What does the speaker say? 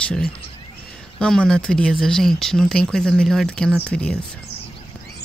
Amo a natureza, gente. Não tem coisa melhor do que a natureza.